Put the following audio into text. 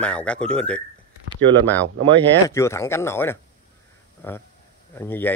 Màu các cô chú anh chị, chưa lên màu, nó mới hé, chưa thẳng cánh nổi nè. Như vậy.